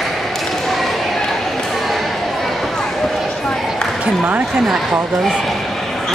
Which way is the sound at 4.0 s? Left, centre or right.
Right.